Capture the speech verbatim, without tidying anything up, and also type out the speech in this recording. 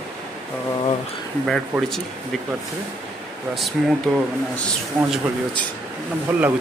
Bed ପଡ଼ିଛି, ଦେଖିପାରୁଥିବେ, ପୁରା ସ୍ମୁଥ୍, ମାନେ ସ୍ପଞ୍ଜ ଭଳି ଅଛି, ମାନେ ଭଲ ଲାଗୁଛି।